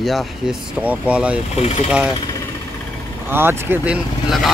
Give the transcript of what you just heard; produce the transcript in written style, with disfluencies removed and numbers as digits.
या ये स्टॉक वाला ये खुल चुका है। आज के दिन लगा।